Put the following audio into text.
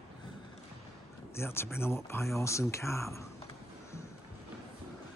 They had to bring them up by horse and cart.